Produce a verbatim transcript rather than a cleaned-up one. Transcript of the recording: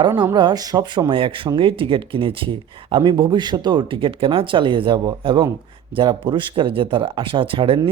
কারণ আমরা সব সময় একসঙ্গেই টিকিট কিনেছি। আমি ভবিষ্যতেও টিকিট কেনা চালিয়ে যাব এবং যারা পুরস্কার জেতার আশা ছাড়েননি।